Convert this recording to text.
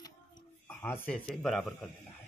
हाथ से ऐसे बराबर कर देना है।